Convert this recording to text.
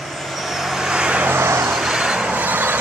(no speech)